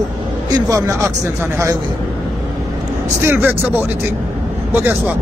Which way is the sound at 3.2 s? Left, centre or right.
Right.